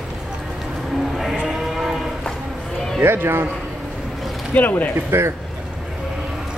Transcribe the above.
Yeah, John. Get over there. Get there.